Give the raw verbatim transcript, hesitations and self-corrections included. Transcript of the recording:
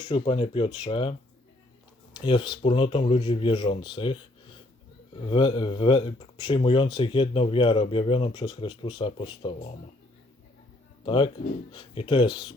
Kościół, panie Piotrze, jest wspólnotą ludzi wierzących, we, we, przyjmujących jedną wiarę objawioną przez Chrystusa apostołom. Tak? I to jest.